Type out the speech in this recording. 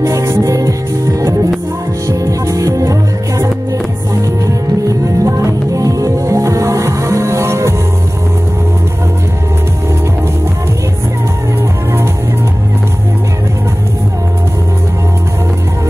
Next thing, when you're touching, you look at me, it's like you hit me with lightning. Everybody's.